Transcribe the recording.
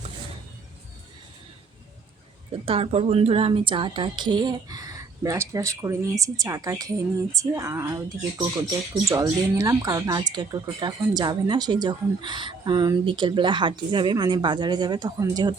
তো তারপর বন্ধুরা আমি চাটা খেয়ে ব্রাশ ট্রাশ করে নিয়েছি, চাটা খেয়ে নিয়েছি। আর ওদিকে টোটোতে একটু জল দিয়ে নিলাম, কারণ আজকে টোটোটা এখন যাবে না। সে যখন বিকেলবেলা হাটে যাবে, মানে বাজারে যাবে, তখন যেহেতু।